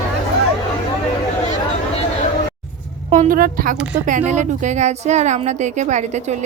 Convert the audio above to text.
বন্ধুরা, ঠাকুর তো প্যান্ডেলে ঢুকে গেছে আর আমরা দেখে বাড়িতে চলে।